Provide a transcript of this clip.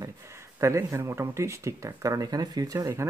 তাহলে এখানে মোটামুটি ঠিকঠাক, কারণ এখানে ফিউচার, এখানে।